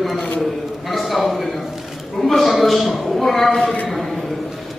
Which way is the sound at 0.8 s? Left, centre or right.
Centre.